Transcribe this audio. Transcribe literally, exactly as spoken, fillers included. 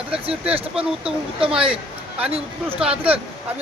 अद्रकची taste पण उत्तम उत्तम आहे आणि उत्कृष्ट अद्रक आम्ही.